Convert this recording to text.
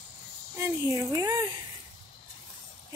And here we are.